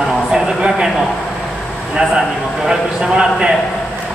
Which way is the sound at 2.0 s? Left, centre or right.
Centre.